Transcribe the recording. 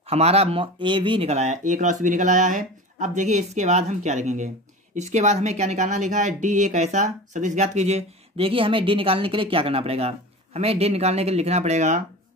हमारा A B निकल आया, ए क्रॉस बी निकल आया है। अब देखिए इसके बाद हम क्या लिखेंगे, इसके बाद हमें क्या निकालना लिखा है, डी एक ऐसा सदिश ज्ञात कीजिए। देखिए हमें डी निकालने के लिए क्या करना पड़ेगा, हमें डी निकालने के लिए लिखना पड़ेगा।